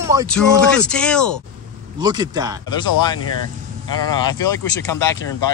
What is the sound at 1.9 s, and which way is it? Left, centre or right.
Speech, centre.